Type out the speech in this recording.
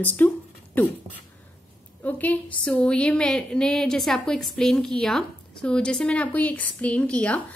To 2। Okay, सो ये मैंने जैसे आपको एक्सप्लेन किया, सो जैसे मैंने आपको ये एक्सप्लेन किया।